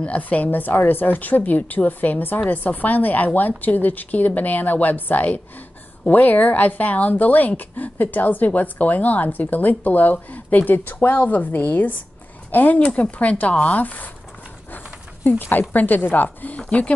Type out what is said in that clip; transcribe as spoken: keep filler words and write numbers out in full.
A famous artist, or a tribute to a famous artist. So finally I went to the Chiquita Banana website, where I found the link that tells me what's going on. So you can link below. They did twelve of these, and you can print off. I printed it off. You can